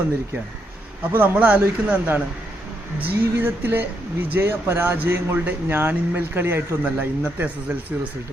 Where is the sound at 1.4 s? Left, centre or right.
Right.